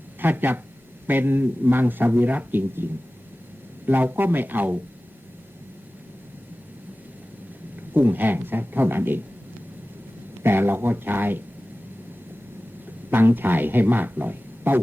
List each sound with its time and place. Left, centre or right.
0.2 s a man's voice: right
3.8 s a man's voice: right
7.8 s a man's voice: right
10.4 s a man's voice: right
13.1 s a man's voice: right